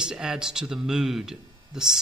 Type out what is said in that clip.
Adds to the mood, the